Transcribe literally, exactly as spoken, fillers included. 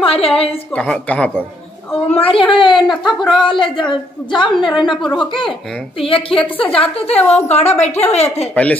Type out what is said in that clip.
मारे हैं इसको। कहाँ कहाँ पर? वो मारे हैं नत्थापुरा वाले, जाओ नारायणापुर होके, तो ये खेत से जाते थे, वो गाड़ा बैठे हुए थे। पहले।